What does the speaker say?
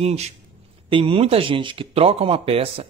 Seguinte, tem muita gente que troca uma peça.